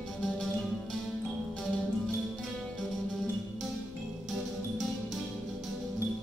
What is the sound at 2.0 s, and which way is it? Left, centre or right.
Music, centre.